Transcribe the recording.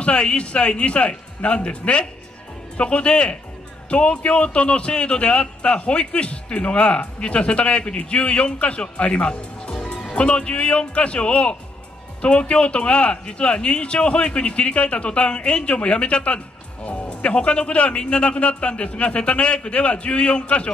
歳、1歳、2歳なんですね。そこで東京都の制度であった保育室というのが実は世田谷区に14カ所あります。この14カ所を東京都が実は認証保育に切り替えた途端、援助もやめちゃったんです。で、他の区ではみんななくなったんですが、世田谷区では14カ所。